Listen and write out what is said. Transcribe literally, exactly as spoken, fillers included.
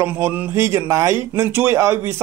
ក្រុមហ៊ុន Hyundai នឹងជួយឲ្យវិស